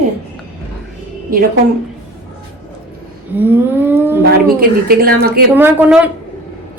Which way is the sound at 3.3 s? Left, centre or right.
Centre.